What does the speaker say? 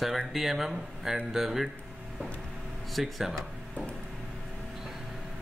70 mm and the width 6 mm.